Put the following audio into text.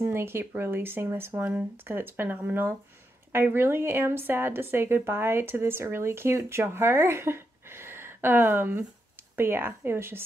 And they keep releasing this one because it's phenomenal. I really am sad to say goodbye to this really cute jar. But yeah, it was just